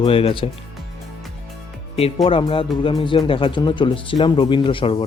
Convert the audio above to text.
হয়ে গেছে। এরপর আমরা দুর্গা মিউজিয়াম দেখার জন্য চলে এসেছিলাম রবীন্দ্র সরোবর।